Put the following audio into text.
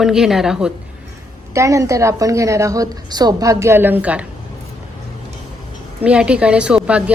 घेणार आहोत. त्यानंतर आपण घेणार आहोत सौभाग्य अलंकार. मी या ठिकाणी सौभाग्य